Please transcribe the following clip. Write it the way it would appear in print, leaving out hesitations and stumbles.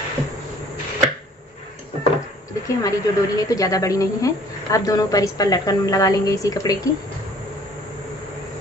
तो देखिए हमारी जो डोरी है तो ज़्यादा बड़ी नहीं है। आप दोनों पर इस पर लटकन लगा लेंगे इसी कपड़े की।